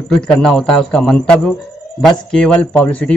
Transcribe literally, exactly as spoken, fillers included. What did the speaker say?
Tweet करना होता है उसका मंतव्य बस केवल पब्लिसिटी।